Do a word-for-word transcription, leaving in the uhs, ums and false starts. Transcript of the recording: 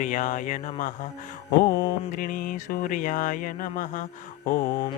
नमः। ॐ घृणी सूर्याय नमः। ॐ।